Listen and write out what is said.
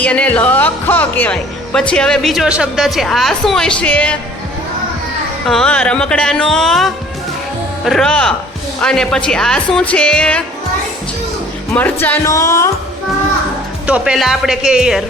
એને લખ કહેવાય. પછી હવે બીજો શબ્દ છે, આ શું હશે? હા, રમકડાનો ર. અને પછી આ શું છે? મરચાનો. તો પેલા આપણે કહીએ.